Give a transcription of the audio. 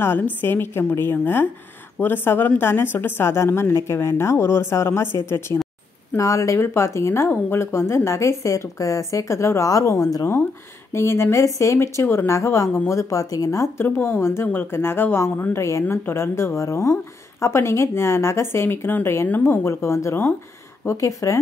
நாளும் சேமிக்க முடியுங்க. ஒரு சவரம் தானே சொல்லிட்டு சாதாரணமாக நினைக்க வேண்டாம். ஒரு ஒரு சவரமாக சேர்த்து வச்சிங்கன்னா நாளடைவில் பார்த்தீங்கன்னா உங்களுக்கு வந்து நகை சேர்க்கறதுல ஒரு ஆர்வம் வந்துடும். நீங்கள் இந்தமாரி சேமித்து ஒரு நகை வாங்கும் போது பார்த்தீங்கன்னா திரும்பவும் வந்து உங்களுக்கு நகை வாங்கணுன்ற எண்ணம் தொடர்ந்து வரும். அப்போ நீங்கள் நகை சேமிக்கணுன்ற எண்ணமும் உங்களுக்கு வந்துடும். Okay friends.